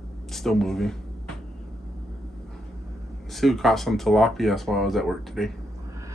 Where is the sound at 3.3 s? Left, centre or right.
Centre.